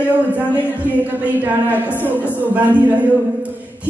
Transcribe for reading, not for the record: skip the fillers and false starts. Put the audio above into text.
जाँदै थिए कतै टाढा, कसो कसो बाँधिरह्यो।